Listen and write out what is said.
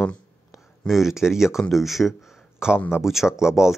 Müritleri yakın dövüşü kanla, bıçakla, baltayla.